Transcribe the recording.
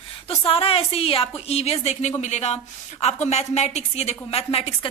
तो सारा ऐसे ही है, आपको ईवीएस देखने को मिलेगा, आपको मैथमेटिक्स, ये देखो मैथमेटिक्स का।